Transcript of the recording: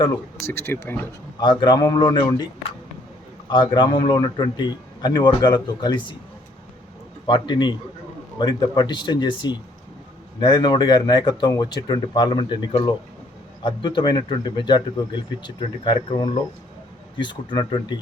60 ఆ గ్రామంలోనే ఉండి ఆ గ్రామంలో ఉన్నటువంటి అన్ని వర్గాలతో కలిసి పార్టీని మరింత పటిష్టం చేసి నరేంద్ర మోడీ గారి నాయకత్వం వచ్చేటువంటి పార్లమెంట్ ఎన్నికల్లో అద్భుతమైనటువంటి మెజార్టీతో గెలిపించేటువంటి కార్యక్రమంలో తీసుకుంటున్నటువంటి.